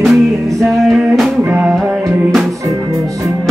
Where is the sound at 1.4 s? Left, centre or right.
Right.